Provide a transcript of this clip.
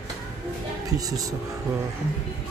Pieces of.